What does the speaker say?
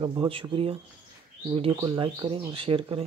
बहुत शुक्रिया। वीडियो को लाइक करें और शेयर करें।